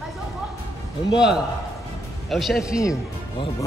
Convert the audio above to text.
Mas eu vou. Vambora. É o chefinho.